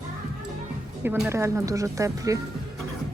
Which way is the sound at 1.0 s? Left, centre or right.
Centre.